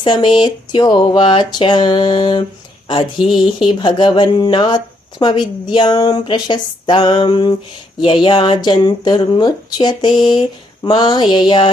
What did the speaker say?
समेत्योवाच। अधीहि भगवन्नात्मविद्यां प्रशस्तां यया जन्तुर्मुच्यते मायया।